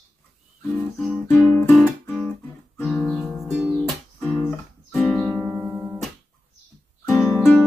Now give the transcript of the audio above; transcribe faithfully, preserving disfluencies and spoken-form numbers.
(no speech)